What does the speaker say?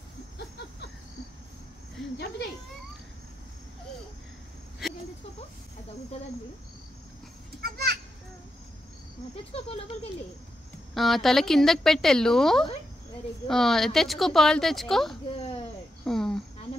Jump చేయి. తెచ్చుకోపో, అది తగులుతుందని చూడు. తెచ్చుకోపో లోపలికి వెళ్ళి. తల కిందకి పెట్టెళ్ళు. తెచ్చుకో, పాలు తెచ్చుకో.